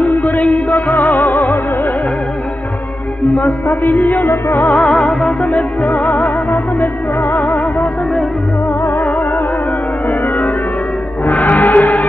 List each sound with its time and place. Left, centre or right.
0.5 s music: centre
3.8 s music: left
4.3 s music: left
4.6 s music: centre
10.2 s music: centre
11.4 s music: left